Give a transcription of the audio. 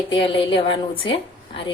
તે લઈ લેવાનું છે. આ.